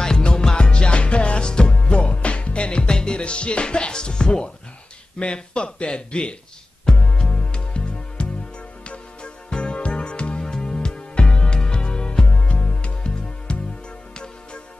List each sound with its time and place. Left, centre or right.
0.0 s music: left
0.7 s music: left
5.2 s speech: left
6.9 s music: left
10.4 s music: centre